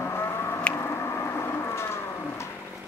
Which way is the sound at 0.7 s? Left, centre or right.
Left.